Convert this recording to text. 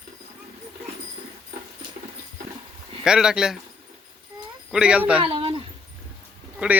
काय रे टाकल्या, कुठे गेलता? आला म्हणा. कुठे?